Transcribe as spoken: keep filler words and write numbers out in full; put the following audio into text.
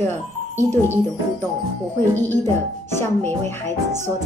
一对一的互动，我会一一的向每位孩子说。